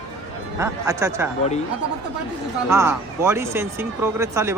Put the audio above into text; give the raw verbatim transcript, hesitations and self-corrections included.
हां, अच्छा अच्छा. बॉडी. आता फक्त पाठीची चालू. हां, body sensing progress चालू आहे.